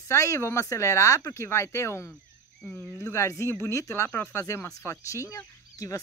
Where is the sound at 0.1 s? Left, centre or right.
Left.